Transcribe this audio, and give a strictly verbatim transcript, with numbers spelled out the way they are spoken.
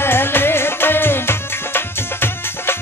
लेके।